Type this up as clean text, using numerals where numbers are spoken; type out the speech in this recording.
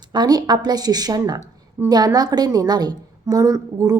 आणि आपल्या शिष्यांना ज्ञानाकडे नेणारे म्हणून गुरु.